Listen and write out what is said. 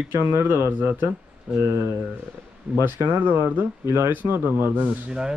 Dükkanları da var zaten. Başka nerede vardı? Vilayetin orada mı vardı Enes? Vilayet.